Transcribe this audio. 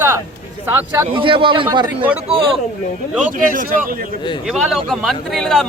సాక్షాత్తు ముఖ్యమంత్రి కొడుకు లోకేష్ ఇవాళ ఒక మంత్రిగా.